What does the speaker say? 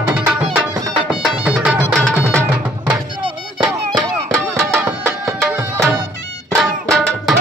(no speech)